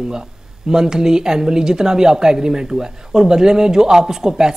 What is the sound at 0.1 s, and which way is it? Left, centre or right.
Speech, centre.